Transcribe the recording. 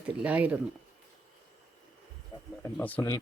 ത്തില്ലായിരുന്നു. M Sunil.